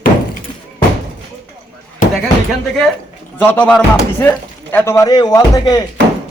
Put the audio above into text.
দেখেন এখান থেকে যতবার মাপ দিছে এতবার এই ওয়াল থেকে।